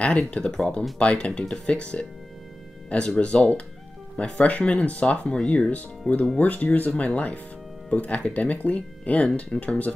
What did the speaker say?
Added to the problem by attempting to fix it. As a result, my freshman and sophomore years were the worst years of my life, both academically and in terms of